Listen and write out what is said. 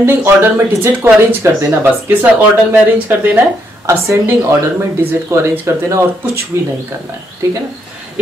Ascending order में digit को arrange कर देना, बस। किस ऑर्डर में अरेंज कर देना है? असेंडिंग ऑर्डर में डिजिट को अरेंज कर देना और कुछ भी नहीं करना है, ठीक है ना।